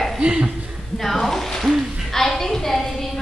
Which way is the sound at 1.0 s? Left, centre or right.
Centre.